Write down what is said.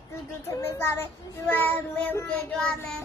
တူတူထမင်းစားမယ်။တူတူမင်းပြေသွားမယ်။